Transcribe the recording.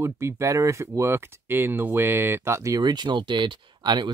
Would be better if it worked in the way that the original did, and it was.